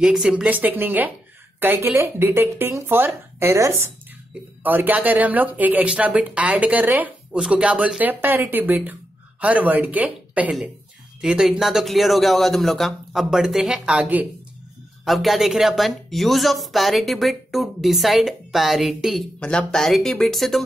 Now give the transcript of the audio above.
ये एक simplest technique है कई के लिए, detecting for errors. और क्या कर रहे हैं हम लोग, एक extra bit add कर रहे हैं, उसको क्या बोलते हैं, पैरिटी बिट, हर वर्ड के पहले। तो ये तो इतना तो क्लियर हो गया होगा तुम लोग का। अब बढ़ते हैं आगे। अब क्या देख रहे हैं अपन, use of parity bit to decide parity. मतलब पैरिटी बिट से तुम